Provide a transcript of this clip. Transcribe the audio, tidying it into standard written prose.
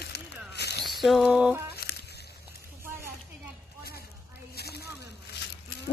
So.